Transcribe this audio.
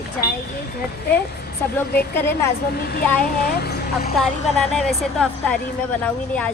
जाएंगे घर पे, सब लोग वेट करें। नाज़ मम्मी भी आए हैं, अफ्तारी बनाना है। वैसे तो अफ्तारी मैं बनाऊंगी नहीं आज।